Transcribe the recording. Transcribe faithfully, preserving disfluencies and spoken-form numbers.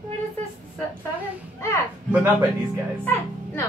What is this? Seven? Ah. But not by these guys. Ah, no.